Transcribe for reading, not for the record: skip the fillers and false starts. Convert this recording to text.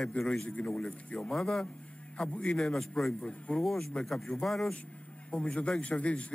Επιρροή στην κοινοβουλευτική ομάδα. Είναι ένας πρώην πρωθυπουργός με κάποιο βάρος. Ο Μητσοτάκης αυτή τη στιγμή.